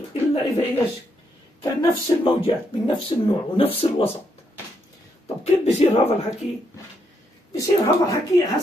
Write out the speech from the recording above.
إلا إذا إيش؟ كان نفس الموجات من نفس النوع ونفس الوسط. طب كيف بيصير هذا الحكي؟ بيصير هذا الحكي.